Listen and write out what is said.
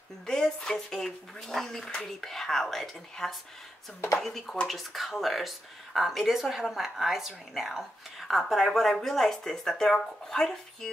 This is a really pretty palette and has some really gorgeous colors. It is what I have on my eyes right now. But what I realized is that there are quite a few